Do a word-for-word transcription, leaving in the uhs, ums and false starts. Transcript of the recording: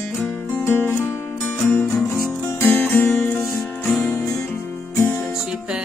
Je ne suis pas.